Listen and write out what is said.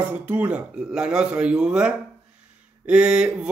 Fortuna la nostra Juve e.